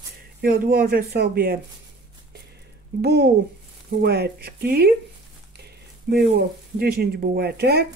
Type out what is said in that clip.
I odłożę sobie bułeczki. Było 10 bułeczek.